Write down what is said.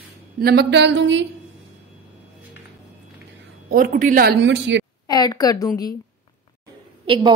नमक डाल दूंगी और कुटी लाल मिर्च ये ऐड कर दूंगी। एक बाउल।